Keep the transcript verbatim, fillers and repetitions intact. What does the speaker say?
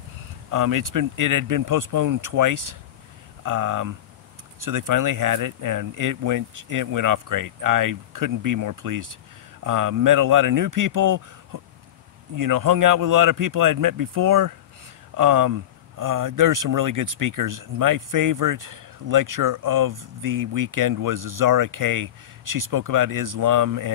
Um, it's been it had been postponed twice, um, so they finally had it, and it went it went off great. I couldn't be more pleased. Uh, met a lot of new people, you know, hung out with a lot of people I had met before. Um, uh, there are some really good speakers. My favorite lecture of the weekend was Zara Kay. She spoke about Islam and.